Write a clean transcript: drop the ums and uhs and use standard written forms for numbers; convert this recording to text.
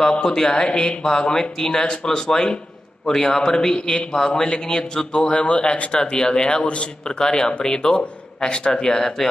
तो आपको दिया है एक भाग में 3x plus Y और यहाँ पर भी एक भाग में, लेकिन ये जो दो है वो एक्स्ट्रा दिया गया है और इसी प्रकार यहाँ पर ये दो एक्स्ट्रा दिया है। तो।